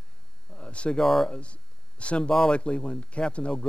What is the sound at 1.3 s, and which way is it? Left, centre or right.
Speech, left.